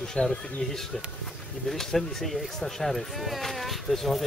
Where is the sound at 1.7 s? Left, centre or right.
Centre.